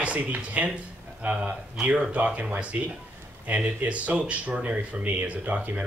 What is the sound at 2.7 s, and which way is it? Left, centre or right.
Speech, right.